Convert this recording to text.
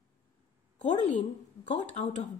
Coraline got out of